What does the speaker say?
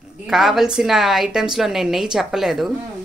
కావలసిన ఐటమ్స్లో నేను నెయ్యి చెప్పలేదు.